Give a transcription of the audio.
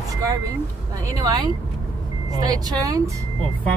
Subscribing. But anyway, stay tuned. Oh,